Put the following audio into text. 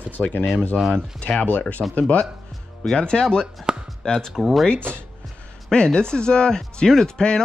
It's like an Amazon tablet or something, but we got a tablet. That's great. Man, this unit's paying